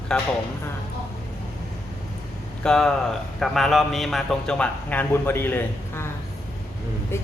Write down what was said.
ครับผม ค่ะ ก็กลับมารอบนี้มาตรงจังหวะงานบุญพอดีเลย ค่ะ อืม